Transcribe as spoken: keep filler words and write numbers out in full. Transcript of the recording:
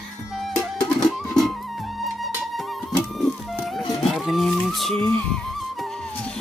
হাতে নিয়ে নিয়েছি।